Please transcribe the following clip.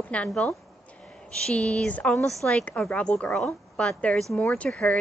Nanville. She's almost like a rebel girl, but there's more to her